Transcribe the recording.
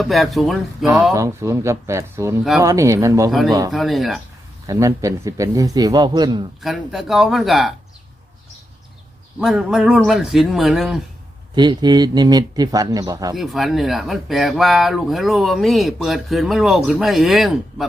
80 จอ 520 กับ 80 ครับ เท่านี้มันบอก เท่านี้ คุณพ่อ เท่านี้ล่ะ คันมันเป็นสิเป็นจังซี่เว้าพื้น คันแต่เก่ามันก็มันรุ่นวันศีลมื้อหนึ่ง ที่นิมิตที่ฝันเนี่ยบ่ครับ ที่ฝันนี่แหละมันแปลกว่าลูกไฮโลว่ามี เปิดขึ้นมันเว้าขึ้นมาเองบัก